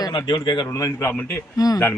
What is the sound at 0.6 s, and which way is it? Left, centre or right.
Speech, left.